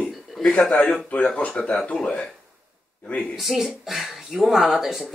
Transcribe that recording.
Mikä tää juttu ja koska tää tulee? Ja mihin? Siis, jumalauta, jos et.